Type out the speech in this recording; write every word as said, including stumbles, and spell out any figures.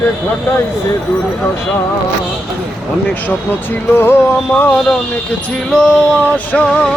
ঘটাইছে দুর্দশা। অনেক স্বপ্ন ছিল আমার, অনেক ছিল আশা।